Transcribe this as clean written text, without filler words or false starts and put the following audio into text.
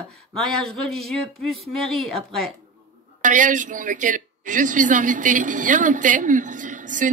Mariage religieux plus mairie après. Mariage dans lequel je suis invitée, il y a un thème. Ce